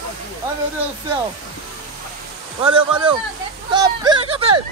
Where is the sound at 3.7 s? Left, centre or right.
Centre.